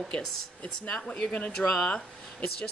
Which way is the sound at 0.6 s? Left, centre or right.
Left.